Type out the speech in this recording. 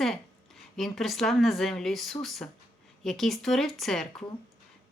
Він прислав на землю Ісуса, який створив церкву.